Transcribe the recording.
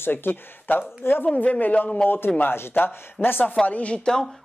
Aqui, tá? Já vamos ver melhor numa outra imagem, tá? Nessa faringe, então,